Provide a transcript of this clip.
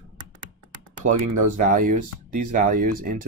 Plugging these values into